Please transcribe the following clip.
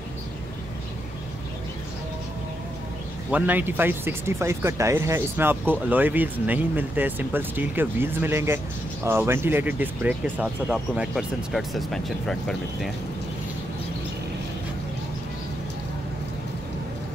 195/65 का टायर है, इसमें आपको अलॉय व्हील्स नहीं मिलते, सिंपल स्टील के व्हील्स मिलेंगे। Ventilated disc brake के साथ साथ आपको MacPherson strut suspension front पर मिलते हैं।